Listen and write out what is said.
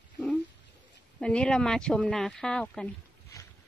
วันนี้เรามาชมนาข้าวกัน